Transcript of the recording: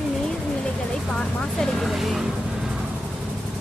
நீர்நிலைகளை மாசடைகிறது.